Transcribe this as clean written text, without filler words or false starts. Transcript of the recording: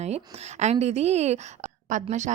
And ఇది పద్మశాలి.